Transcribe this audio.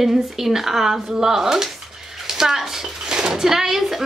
In our vlogs, but today is